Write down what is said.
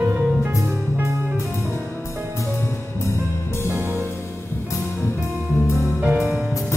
(no speech)